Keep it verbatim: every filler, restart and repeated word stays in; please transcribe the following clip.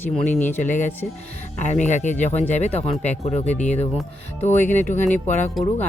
মণি নিয়ে চলে গেছে, আর মেঘাকে যখন যাবে তখন প্যাক করে ওকে দিয়ে দেবো। তো এখানে একটুখানি পড়া করুক।